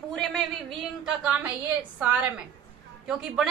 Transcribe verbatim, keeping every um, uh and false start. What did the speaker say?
पूरे में भी वीविंग का काम है ये सारे में, क्योंकि बड़े।